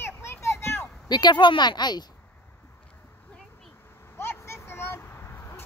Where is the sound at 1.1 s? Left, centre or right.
Left.